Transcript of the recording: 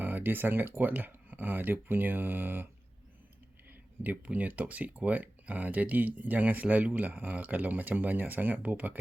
Dia sangat kuat lah. Dia punya toksik kuat. Jadi jangan selalulah, kalau macam banyak sangat baru pakai.